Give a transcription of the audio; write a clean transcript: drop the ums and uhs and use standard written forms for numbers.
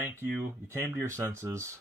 Thank you. You came to your senses.